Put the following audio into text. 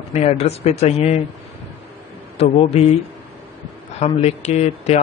अपने एड्रेस पे चाहिए तो वो भी हम लिख के तैयार।